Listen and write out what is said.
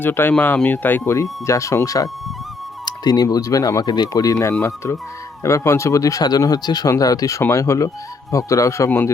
জোটাই মা, আমিও তাই করি, যার সংসার তিনি বুঝবেন, আমাকে দিয়ে করিয়ে নেন মাত্র। এবার পঞ্চপ্রদীপ সাজানো হচ্ছে, সন্ধ্যা আরতির সময় হলো, ভক্তরাও সব মন্দির।